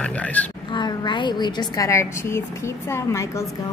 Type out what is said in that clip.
Guys. All right, we just got our cheese pizza. Michael's going.